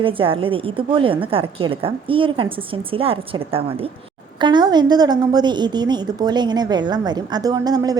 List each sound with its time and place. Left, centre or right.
0.0 s a woman's voice: right